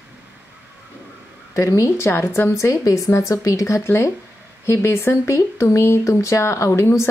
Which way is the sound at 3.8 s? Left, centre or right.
Left.